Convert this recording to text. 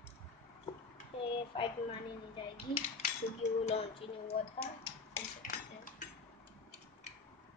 ये फाइट मानी नहीं जाएगी क्योंकि वो लॉन्च ही नहीं हुआ था। देख सकते हैं।